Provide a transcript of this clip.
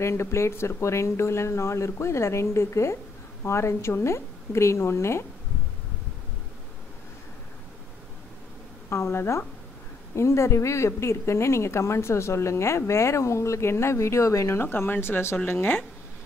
2 plates இருக்கும், 2 இல்லைன்னா 4 இருக்கும். இதில் 2க்கு ஆரஞ்சு ஒன்று, க்ரீன் ஒன்று. அவ்வளோதான். இந்த ரிவ்யூ எப்படி இருக்குன்னு நீங்கள் கமெண்ட்ஸில் சொல்லுங்கள். வேறு உங்களுக்கு என்ன வீடியோ வேணும்னு கமெண்ட்ஸில் சொல்லுங்கள்.